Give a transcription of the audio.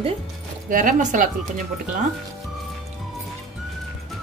கரம் மசாலா தூள் கொஞ்சம் போட்டுக்கலாம்.